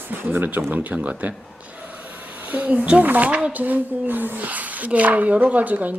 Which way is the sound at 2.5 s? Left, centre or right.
Right.